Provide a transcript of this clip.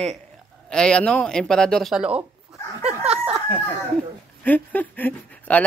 Ay ano, emperador sa loob. Kala